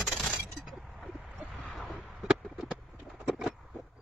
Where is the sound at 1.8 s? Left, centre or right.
Centre.